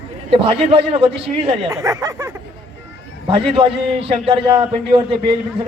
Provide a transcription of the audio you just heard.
ते भाजीत भाजी नको, ती शिळी झाली आता. भाजीत भाजी, शंकरच्या पिंडीवर ते बेल बिल सगळं.